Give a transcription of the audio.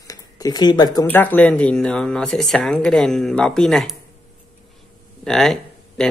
Thì khi bật công tắc lên thì nó sẽ sáng cái đèn báo pin này. Đấy.